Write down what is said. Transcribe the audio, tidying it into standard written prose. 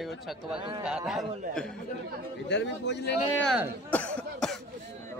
वो छकवा को खा रहा है। इधर भी पोज लेना है यार।